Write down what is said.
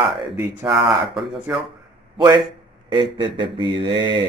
Dicha actualización, pues te pide.